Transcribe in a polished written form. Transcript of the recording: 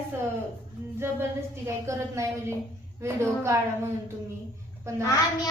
असं जबरदस्ती काही करत नाही, म्हणजे व्हिडिओ काढा म्हणून तुम्ही पण. आम्ही.